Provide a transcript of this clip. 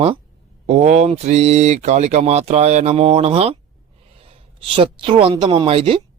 ఓం శ్రీ కాళికామాత్రాయ నమో నమః. శత్రు అంతమమ్మ ఇది.